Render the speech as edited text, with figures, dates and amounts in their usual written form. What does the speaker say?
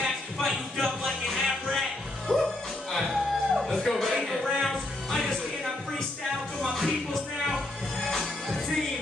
Fight you dumb like an ab rat. Alright, let's go back. Rounds. Understand I freestyle for my peoples now. Team.